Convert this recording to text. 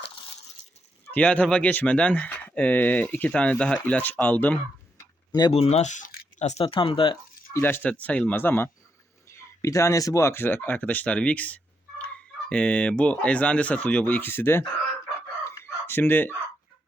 Diğer tarafa geçmeden iki tane daha ilaç aldım. Ne bunlar? Aslında tam da ilaç da sayılmaz ama bir tanesi bu arkadaşlar, Vicks. Bu eczanede satılıyor bu ikisi de. Şimdi.